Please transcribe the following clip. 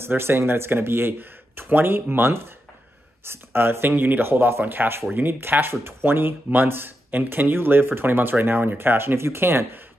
They're saying that it's going to be a 20-month thing you need to hold off on cash for. You need cash for 20 months. And can you live for 20 months right now in your cash? And if you can't,